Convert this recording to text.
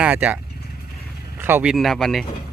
น่าจะ เข้าวินนะครับวันนี้